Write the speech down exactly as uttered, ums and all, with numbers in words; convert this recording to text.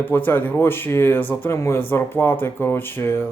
Платять гроші, затримують зарплати. Коротше.